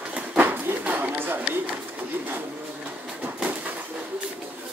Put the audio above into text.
Бить надо, Назар, бить. Бить надо.